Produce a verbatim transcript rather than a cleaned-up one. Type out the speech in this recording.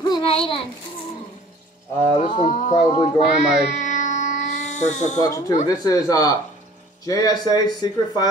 Uh, this one's probably going in my personal collection too. This is uh, J S A Secret File.